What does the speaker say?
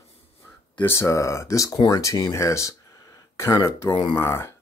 This quarantine has kind of thrown my